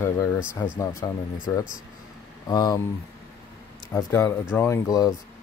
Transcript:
Antivirus has not found any threats. I've got a drawing glove.